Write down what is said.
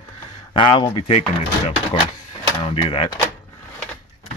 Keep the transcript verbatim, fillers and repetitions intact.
I won't be taking this stuff, of course. I don't do that.